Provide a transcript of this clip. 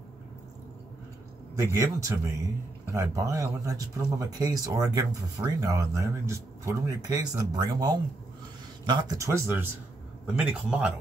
They gave them to me, and I buy them, and I just put them in my case, or I get them for free now and then, and just put them in your case and then bring them home. Not the Twizzlers, the mini Clamato.